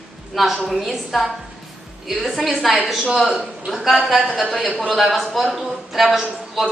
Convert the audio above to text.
Нашого міста. І ви самі знаєте, що легка атлетика то є королева спорту. Треба, щоб хлопці.